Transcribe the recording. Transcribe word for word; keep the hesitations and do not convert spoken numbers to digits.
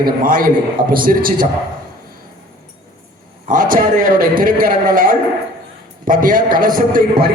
மாயிலை. அப்ப சிரிச்சுச்சான். ஆச்சாரியாருடைய திருக்கரங்களால் பாத்தியா கலசத்தை பறி.